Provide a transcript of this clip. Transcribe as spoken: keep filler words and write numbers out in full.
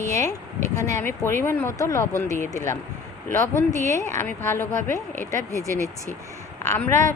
নিয়ে এখানে আমি পরিমাণ মতো লবণ দিয়ে দিলাম। লবণ দিয়ে আমি ভালোভাবে এটা ভেজে নিচ্ছি। আমরা।